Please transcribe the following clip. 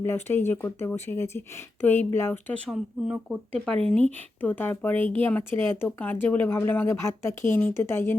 ব্লাউজটা এই যে করতে বসে গেছি। তো এই ব্লাউজটা সম্পূর্ণ করতে পারিনি। তো তারপরে গিয়ে আমার ছেলে এত কাঁদছে বলে ভাবলাম আগে ভাতটা খেয়ে নিই, তো তাই জন্য।